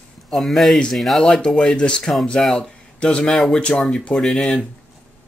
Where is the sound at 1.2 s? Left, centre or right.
Centre.